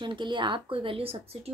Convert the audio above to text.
के लिए आप कोई वैल्यू सब्स्टिट्यूट।